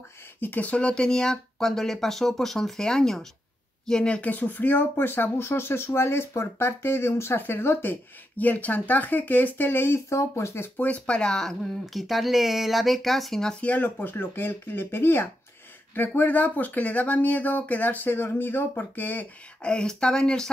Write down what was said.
y que solo tenía cuando le pasó pues 11 años, y en el que sufrió pues abusos sexuales por parte de un sacerdote y el chantaje que éste le hizo pues después para quitarle la beca si no hacía lo que él le pedía. Recuerda pues que le daba miedo quedarse dormido porque estaba en el